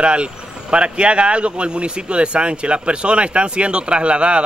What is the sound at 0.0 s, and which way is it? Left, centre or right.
Speech, right.